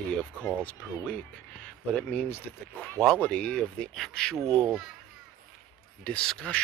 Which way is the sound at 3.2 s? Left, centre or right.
Centre.